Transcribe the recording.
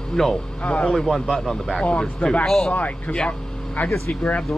No, only one button on the back. On the back side, because I guess he grabbed the